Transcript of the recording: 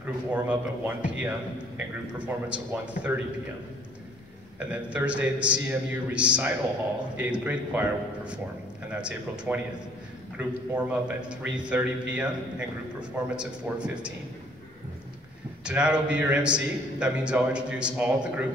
Group warm-up at 1 p.m. and group performance at 1:30 p.m. And then Thursday at the CMU Recital Hall, 8th grade choir will perform, and that's April 20th. Group warm-up at 3:30 p.m. and group performance at 4:15. Tonight I'll be your MC. That means I'll introduce all of the groups.